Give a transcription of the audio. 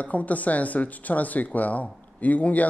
컴퓨터 사이언스를 추천할 수 있고요. 이공계.